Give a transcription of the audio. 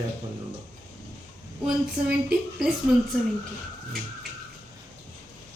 ಹಾಕೊಂಡು ನೋಡು. 170 plus 170.